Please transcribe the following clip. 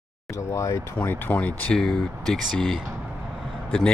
July 2022, Dixie. The name.